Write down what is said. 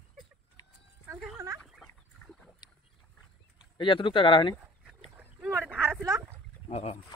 এই যে এতটুকু গাড়া হয়নি। ধার ছিল। ও।